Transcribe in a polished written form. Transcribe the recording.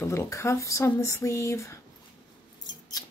The little cuffs on the sleeve.